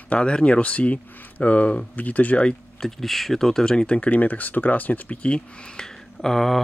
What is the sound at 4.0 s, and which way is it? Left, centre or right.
Speech, left.